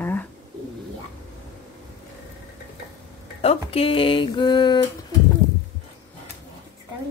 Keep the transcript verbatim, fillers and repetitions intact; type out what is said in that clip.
Iya. Oke, good. Sekarang.